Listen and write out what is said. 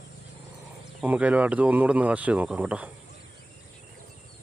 നമുക്കതിലും അടുത്ത് ഒന്നുകൂടെ ഒന്ന് കാസ്റ്റ് ചെയ്ത് നോക്കാം കേട്ടോ.